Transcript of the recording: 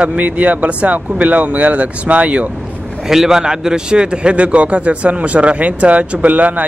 Media, balse aan ku bilaabo magaalada Kismaayo. Xildhibaan Cabdirashiid Xidig oo ka tirsan musharaxiinta Jubbaland.